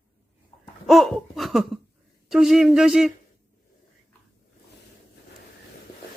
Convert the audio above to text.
어! 조심, 조심.